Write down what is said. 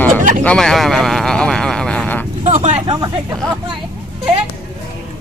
เอาใหม่เอาใหม่เอาใหม่เอาใหม่เอาใหม่เอาใหม่เอาใหม่ เอาใหม่เอาใหม่เอาใหม่เทค